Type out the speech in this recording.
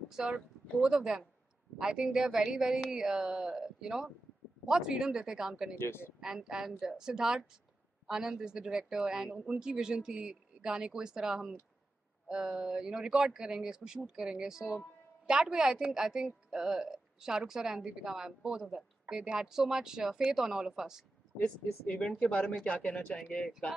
Sir, both of them, I think they are very very बहुत freedom देते हैं काम करने के लिए। And Siddharth Anand is the director and उनकी विजन थी गाने को इस तरह हम रिकॉर्ड करेंगे, इसको शूट करेंगे। So that way I think Shahrukh sir and Deepika ma'am, both of them, they had so much faith on all of us. इस इवेंट के बारे में क्या कहना चाहेंगे?